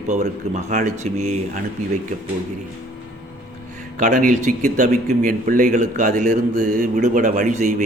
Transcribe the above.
அவருக்கு மகாலட்சுமியை அனுப்பி வைக்கப் போகிறேன். கடனில் சிக்கி தவிக்கும் என் பிள்ளைகளுக்கு அதிலிருந்து விடுபட வழி செய்வேன்.